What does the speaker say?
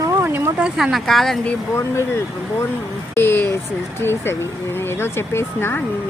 నిమోటోస్ అన్న కాదండి, bone trees అవి. నేను ఏదో చెప్పేసిన.